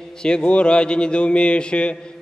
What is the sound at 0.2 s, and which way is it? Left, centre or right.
A man's voice, left.